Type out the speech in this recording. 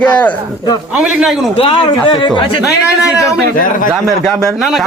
আওয়ামী লীগ নাই কোনো। আছে তো। নাই নাই নাই, আওয়ামী লীগ। গ্রামের। না না।